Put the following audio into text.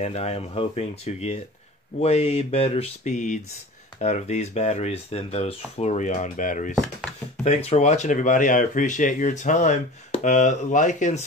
And I am hoping to get way better speeds out of these batteries than those Floureon batteries. Thanks for watching, everybody. I appreciate your time. Like and